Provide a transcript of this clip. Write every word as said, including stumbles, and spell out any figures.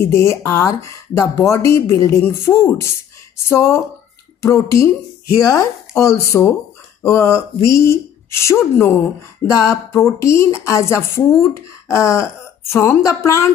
They are the body building foods. So protein, here also uh, we should know the protein as a food uh, from the plant.